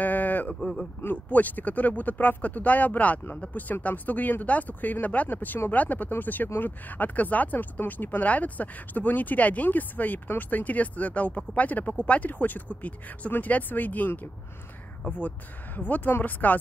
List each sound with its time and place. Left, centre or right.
0.0 s a sound: left
0.6 s speech: centre
1.3 s speech: left